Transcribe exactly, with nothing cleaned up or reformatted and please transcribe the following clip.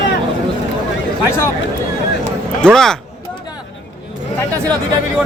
জোড়া। চারটা ছিল, দুইটা বিক্রি।